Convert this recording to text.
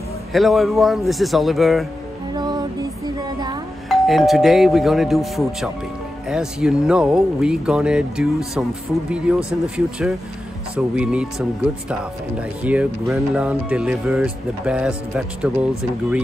Hello everyone, this is Oliver. Hello, this is Rada. And today we're gonna do food shopping. As you know, we're gonna do some food videos in the future, so we need some good stuff. And I hear Grønland delivers the best vegetables and greens.